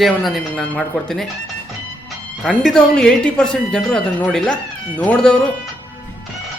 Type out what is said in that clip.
ಪರಿಚಯವನ್ನು ನಿಮಗೆ ನಾನು ಮಾಡಿಕೊಡ್ತೀನಿ. ಖಂಡಿತವಾಗ್ಲೂ 80% ಜನರು ಅದನ್ನು ನೋಡಿಲ್ಲ. ನೋಡಿದವರು.